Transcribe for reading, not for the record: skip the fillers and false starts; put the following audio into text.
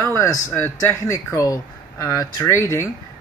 Well as technical trading.